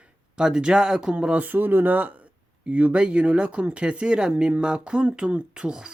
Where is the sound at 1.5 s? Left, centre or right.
Right.